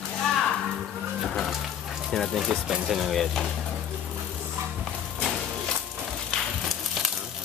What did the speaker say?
Aha. Tingnan natin yung suspension ng Yeti.